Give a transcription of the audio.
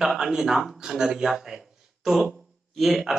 का अन्य नाम खनरिया है। तो ये।